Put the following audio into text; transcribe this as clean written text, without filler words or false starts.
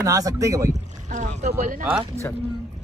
नहा सकते क्या भाई? तो बोले ना. हाँ, चल.